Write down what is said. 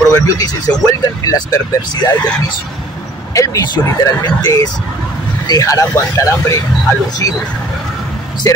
Proverbios dice, se huelgan en las perversidades del vicio. El vicio literalmente es dejar aguantar hambre a los hijos, ser